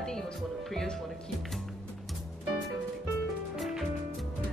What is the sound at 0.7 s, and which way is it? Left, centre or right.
Speech, centre.